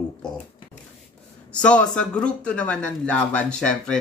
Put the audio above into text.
Grupo. So, sa group 2 naman ng laban, syempre,